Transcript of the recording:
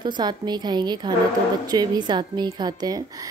तो साथ में ही खाएंगे खाना, तो बच्चे भी साथ में ही खाते हैं।